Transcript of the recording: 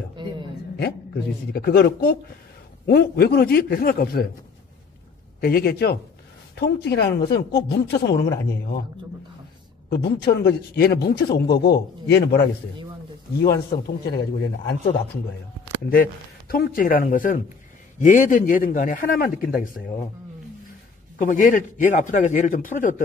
네. 예? 그럴 수 있으니까 그거를 꼭, 어? 왜 그러지? 그렇게 생각할 거 없어요. 그러니까 얘기했죠? 통증이라는 것은 꼭 뭉쳐서 오는 건 아니에요. 양쪽으로 다. 그 뭉쳐는 거, 얘는 뭉쳐서 온 거고, 얘는 뭐라 하겠어요? 이완돼서. 이완성 통증 해가지고 얘는 안 써도 아픈 거예요. 근데 통증이라는 것은 얘든 얘든 간에 하나만 느낀다 했어요. 그러면 얘가 아프다 해서 얘를 좀 풀어줬더니.